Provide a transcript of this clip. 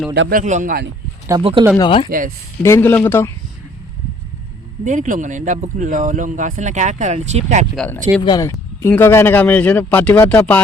డబ్బులకు లొంగ అని. డబ్బుకు లొంగవా? ఎస్. దేనికి లొంగుతావు? దేనికి లొంగ నేను? డబ్బుకు లొంగ. అసలు నా క్యారెక్టర్ అంటే చీప్ క్యారెక్టర్ కాదు నాది. చీప్ కాదు. ఇంకొక ఆయన కామెంట్ చేసిండు, పతివ్రత.